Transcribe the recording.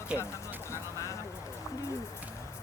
เก่ง